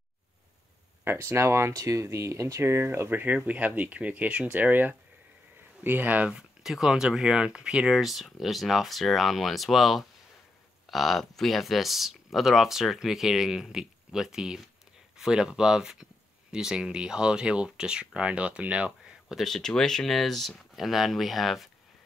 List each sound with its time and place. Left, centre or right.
1.0 s speech: right
1.8 s speech: right
6.3 s speech: centre
19.3 s speech: centre